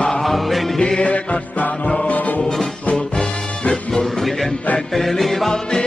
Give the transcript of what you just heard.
Hallin hiekasta noussut. Nyt nurmikenttäin pelivalti.